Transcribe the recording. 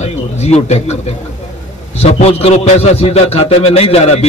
Geo tag कर दो। Suppose करो पैसा सीधा खाते में नहीं जा रहा।